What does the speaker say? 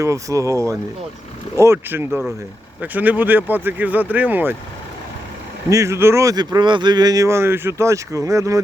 В обслуговуванні. Очень дорогі. Так що не буду я пациків затримувати. Ніж у дорозі, привезли Євгенію Івановичу тачку. Ну, я думаю,